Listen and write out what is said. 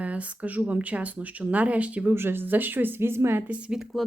Скажу вам чесно, що нарешті ви вже за щось візьметесь, відкладете.